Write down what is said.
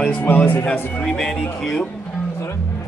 As well as it has a 3-band EQ.